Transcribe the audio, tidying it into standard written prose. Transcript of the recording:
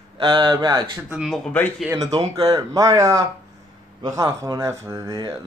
Ja, ik zit er nog een beetje in het donker, maar ja, we gaan gewoon even weer.